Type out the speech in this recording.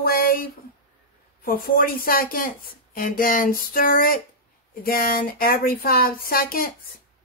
For 40 seconds and then stir it. Then every 5 seconds.